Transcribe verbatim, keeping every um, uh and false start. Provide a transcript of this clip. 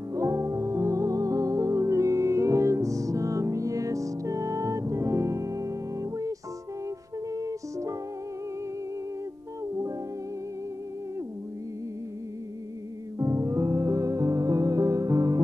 Only in some yesterday we safely stay the way we were.